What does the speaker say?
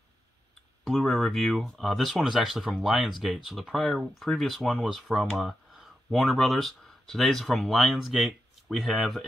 Blu-ray review. This one is actually from Lionsgate. So the previous one was from Warner Brothers. Today's from Lionsgate. We have